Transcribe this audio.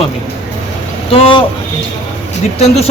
আমি। তো দীপ্তেন্দু।